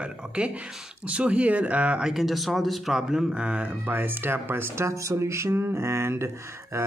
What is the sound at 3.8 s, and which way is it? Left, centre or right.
Speech, right.